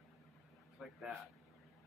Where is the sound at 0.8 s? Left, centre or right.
Centre.